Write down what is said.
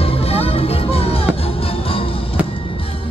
Look at all of the people.